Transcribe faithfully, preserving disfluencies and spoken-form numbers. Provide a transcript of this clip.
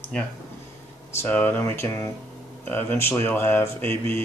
Yeah. So then we can, uh, eventually you'll have A B.